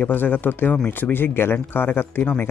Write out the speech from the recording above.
ඊට පස්සේ ගත්තොත් එහෙම Mitsubishi Galant car එකක් තියෙනවා. මේක.